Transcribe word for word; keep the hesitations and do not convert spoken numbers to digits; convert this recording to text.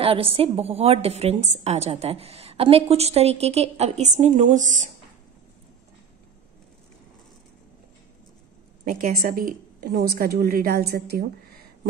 और इससे बहुत डिफरेंस आ जाता है। अब मैं कुछ तरीके के, अब इसमें नोज, मैं कैसा भी नोज का ज्वेलरी डाल सकती हूँ।